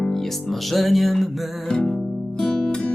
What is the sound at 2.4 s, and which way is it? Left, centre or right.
Music, centre.